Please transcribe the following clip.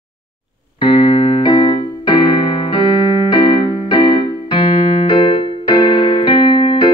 (no speech)